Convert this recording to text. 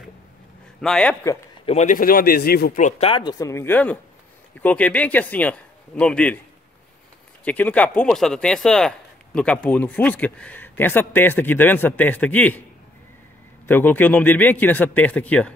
Na época, eu mandei fazer um adesivo plotado, se eu não me engano, e coloquei bem aqui assim, ó, o nome dele. Que aqui no capô, moçada, tem essa... No capô, no Fusca, tem essa testa aqui, tá vendo essa testa aqui? Então eu coloquei o nome dele bem aqui nessa testa aqui, ó.